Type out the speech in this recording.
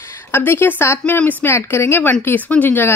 अब देखिए साथ में हम इसमें ऐड करेंगे 1 टीस्पून जिंजर।